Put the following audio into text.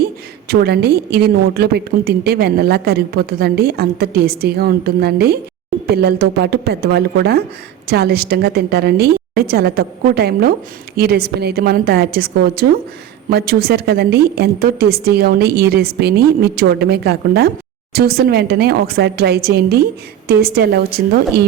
చూడండి, ఇది నోట్లో పెట్టుకుని తింటే వెన్నలా కరిగిపోతుందండి, అంత టేస్టీగా ఉంటుందండి. పిల్లలతో పాటు పెద్దవాళ్ళు కూడా చాలా ఇష్టంగా తింటారండి. చాలా తక్కువ టైంలో ఈ రెసిపీని అయితే మనం తయారు చేసుకోవచ్చు. మరి చూశారు కదండి, ఎంతో టేస్టీగా ఉండే ఈ రెసిపీని మీరు చూడడమే కాకుండా చూస్తున్న వెంటనే ఒకసారి ట్రై చేయండి. టేస్ట్ ఎలా వచ్చిందో ఈ